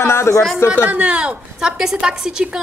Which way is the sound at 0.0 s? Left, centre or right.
Left.